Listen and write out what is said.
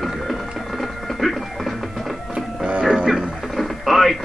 Girl.